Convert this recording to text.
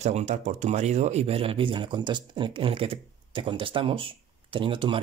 Preguntar por tu marido y ver el vídeo en el que te contestamos, teniendo tu marido.